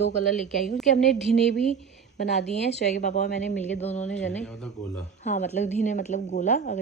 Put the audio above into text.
दो कलर लेके आई हूँ कि हमने ढीने भी बना दिए हैं, श्रेया के पापा और मैंने मिलके दोनों ने जने। गोला। हाँ मतलब धीने मतलब गोला। अगर।